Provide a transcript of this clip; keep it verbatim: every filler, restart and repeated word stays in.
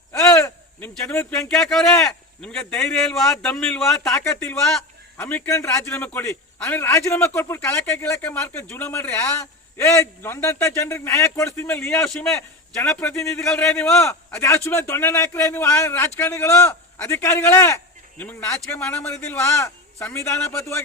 ಏ, ನಿಮ್ ಜನ್ಮದ ಬೆಂಕಿ ಹಾಕವ್ರೆ. ನಿಮ್ಗೆ ಧೈರ್ಯ ಇಲ್ವಾ, ದಮ್ಮಿಲ್ವಾ, ತಾಕತ್ತಿಲ್ವಾ? ಅಮಿಕಂಡ್ ರಾಜೀನಾಮೆ ಕೊಡಿ. ಆಮೇಲೆ ರಾಜೀನಾಮೆ ಕೊಟ್ಬಿಟ್ಟು ಕಳಕೆ ಗಿಳಕೆ ಮಾಡ್ಕೊಂಡು ಜೀವನ ಮಾಡ್ರಿ. ಆ? ಏ, ನೊಂದಂತ ಜನರಿಗೆ ನ್ಯಾಯ ಕೊಡಿಸ್ತೀನಿ ಮೇಲೆ ನೀ ಯಾವ ಸೀಮೆ ಜನಪ್ರತಿನಿಧಿಗಳ್ರೆ ನೀವು? ಅದ್ಯಾವ ಸೀಮೆ ದೊಣ್ಣೆ ನಾಯಕರೇ ನೀವು? ಆ ರಾಜಕಾರಣಿಗಳು, ಅಧಿಕಾರಿಗಳೇ, ನಿಮ್ಗೆ ನಾಚಿಕೆ ಮಾನ ಮರಿದಿಲ್ವಾ? ಸಂವಿಧಾನಬದ್ಧವಾಗಿ.